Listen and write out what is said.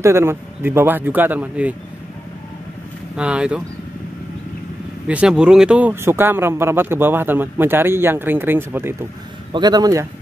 Itu teman-teman, di bawah juga teman-teman ini. Nah itu biasanya burung itu suka merambat ke bawah teman-teman, mencari yang kering-kering seperti itu. Oke teman-teman ya.